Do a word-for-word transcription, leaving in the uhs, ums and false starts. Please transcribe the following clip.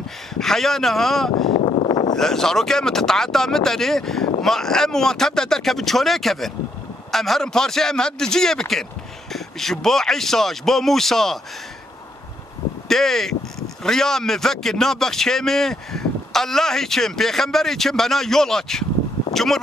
Heya niha zarokê min taata min derê ma em wan tev de derkevin çolê kevin. Em herin parsê em her diziyê bikin. Ji bo İsa, ji bo Musa dê riya me vekin na bexçê me Allah için, peygamber için bana yol aç. Cumhur.